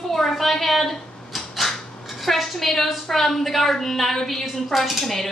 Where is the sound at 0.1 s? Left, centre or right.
Centre.